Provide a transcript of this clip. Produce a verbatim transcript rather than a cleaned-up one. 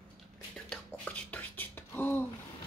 Кто такой, где-то идет?